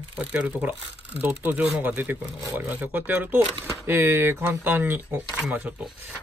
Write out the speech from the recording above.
こうやってやるとほら、ドット状のが出てくるのがわかりますよ。こうやってやると、簡単に、今ちょっと、